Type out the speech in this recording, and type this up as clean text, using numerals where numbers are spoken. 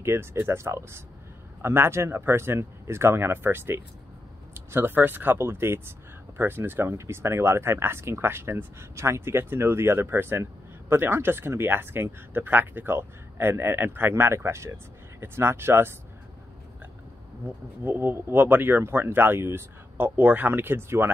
Gives is as follows. Imagine a person is going on a first date. So the first couple of dates, a person is going to be spending a lot of time asking questions, trying to get to know the other person. But they aren't just going to be asking the practical and pragmatic questions. It's not just, what are your important values, or how many kids do you want to